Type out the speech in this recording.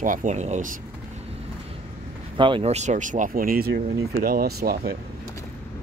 Swap one of those. Probably North Star swap one easier than you could LS swap it.